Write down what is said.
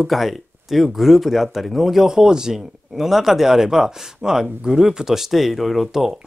会っていうグループであったり、農業法人の中であれば、グループとしていろいろと。